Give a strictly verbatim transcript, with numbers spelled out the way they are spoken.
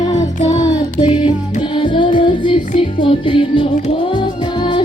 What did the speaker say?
Пам'ятати, на дорозі всіх потрібно.